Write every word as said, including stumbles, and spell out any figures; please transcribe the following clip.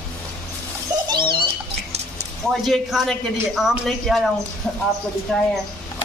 और ये खाने के लिए आम लेके आया हूँ, आपको दिखाए हैं।